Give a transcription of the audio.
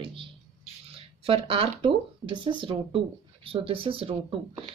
For R2, this is row 2. So this is row 2.